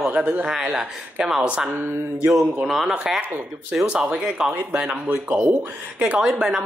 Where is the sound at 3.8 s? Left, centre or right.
Right.